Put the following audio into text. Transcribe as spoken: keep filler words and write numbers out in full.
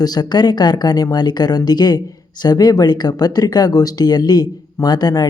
ಸಕ್ಕರೆ ಕಾರ್ಖಾನೆ ಮಾಲೀಕರೊಂದಿಗೆ ಸಭೆ ಬಳಿಕ ಪತ್ರಿಕಾಗೋಷ್ಠಿಯಲ್ಲಿ ಮಾತನಾಡಿದರು.